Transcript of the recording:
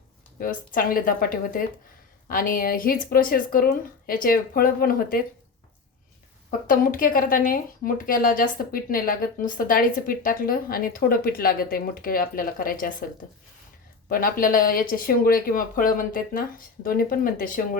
व्यवस्थित चांगले धपाटे होते आणि हीच प्रोसेस करून याचे फळं पण होते. फक्त मुटके करताना मुटक्याला जास्त पीठ नाही लागत, नुसतं डाळीचं पीठ टाकलं आणि थोडं पीठ लागत आहे मुटके आपल्याला करायचे असेल तर. पण आपल्याला याचे शेंगुळे किंवा फळं म्हणतात ना, दोन्ही पण म्हणते शेंगुळे.